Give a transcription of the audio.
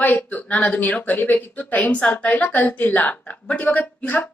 ಇತ್ತು, ನಾನು ಅದನ್ನೇನೋ ಕಲಿಬೇಕಿತ್ತು, ಟೈಮ್ ಸಾಲ್ತಾ ಇಲ್ಲ, ಕಲ್ತಿಲ್ಲ ಅಂತ. ಬಟ್ ಇವಾಗ you have.